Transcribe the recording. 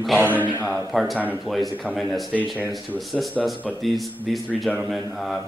Call in part-time employees to come in as stagehands to assist us, but these three gentlemen,